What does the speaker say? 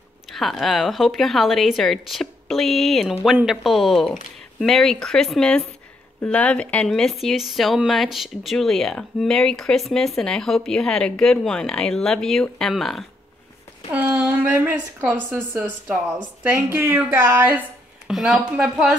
Hope your holidays are chipply and wonderful. Merry Christmas. Love and miss you so much, Julia. Merry Christmas, and I hope you had a good one. I love you, Emma. Oh, they're my closest sisters. Thank you, you guys. Can I open my present?